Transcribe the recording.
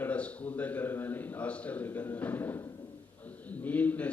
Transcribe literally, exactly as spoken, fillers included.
ఇక్కడ స్కూల్ దగ్గర కానీ, హాస్టల్ దగ్గర కానీ నీట్నెస్.